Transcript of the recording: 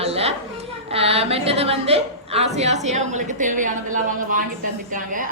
மற்றது வந்து ஆசை ஆசையாக உங்களுக்கு தேவையானதெல்லாம் அவங்க வாங்கி தந்துட்டாங்க.